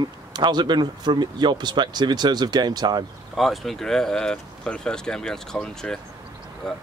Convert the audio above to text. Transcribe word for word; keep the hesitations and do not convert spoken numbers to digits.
How's it been from your perspective in terms of game time? Oh, it's been great. Uh, played the first game against Coventry.